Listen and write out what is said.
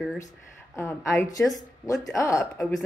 I just looked up, I was